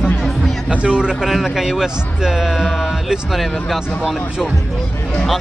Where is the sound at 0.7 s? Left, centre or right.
Right.